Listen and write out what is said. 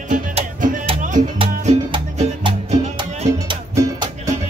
La vereda de los Pinares,